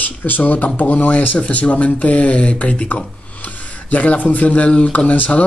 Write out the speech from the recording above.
Eso tampoco no es excesivamente crítico, ya que la función del condensador